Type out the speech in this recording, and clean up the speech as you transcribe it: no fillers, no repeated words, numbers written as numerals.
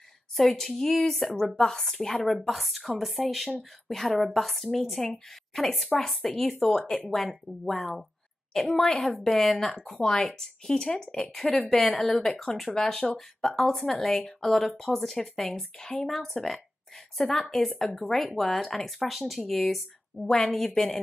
So to use robust, we had a robust conversation, we had a robust meeting, can express that you thought it went well. It might have been quite heated, it could have been a little bit controversial, but ultimately a lot of positive things came out of it. So that is a great word and expression to use when you've been in